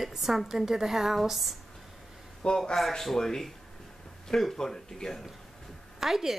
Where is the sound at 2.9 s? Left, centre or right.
Centre.